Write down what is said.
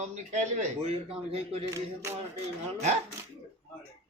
অমনি খেয়ে নেবে। বইয়ের কাম যেই করে দিয়েছে তোমার এটাই ভালো। হ্যাঁ।